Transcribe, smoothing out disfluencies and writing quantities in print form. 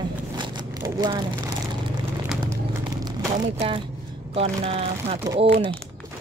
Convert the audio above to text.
Khổ qua này 60k. Còn hỏa thổ ô này.